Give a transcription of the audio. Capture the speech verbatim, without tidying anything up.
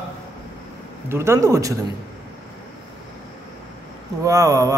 দুর্দান্ত করছো তুমি, বাহ বাহ বাহ।